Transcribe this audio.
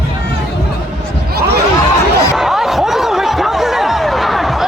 아, 거기서 왜 그런?